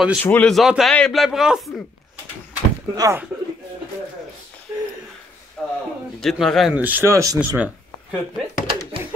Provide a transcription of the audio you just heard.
Eine schwule Sorte, ey, bleib draußen! Ah. Geht mal rein, ich störe euch nicht mehr. Verpiss dich!